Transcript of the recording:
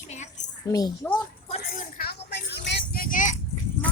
มี นู่นคนอื่นเขาก็ไม่มีแมสเยอะแยะ